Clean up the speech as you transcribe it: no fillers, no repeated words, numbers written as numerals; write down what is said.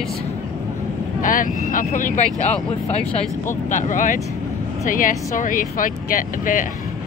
I'll probably break it up with photos of that ride. So yeah, sorry if I get a bit.